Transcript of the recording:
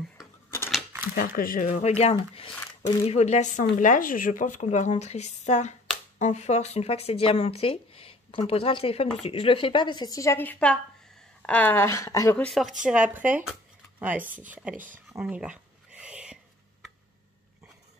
Il va falloir que je regarde au niveau de l'assemblage. Je pense qu'on doit rentrer ça en force une fois que c'est diamanté, qu'on posera le téléphone dessus. Je le fais pas parce que si j'arrive pas à le ressortir après... Ouais, si, allez, on y va.